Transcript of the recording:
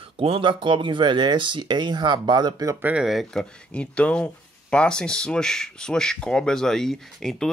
Quando a cobra envelhece, é enrabada pela perereca. Então, passem suas cobras aí em todas.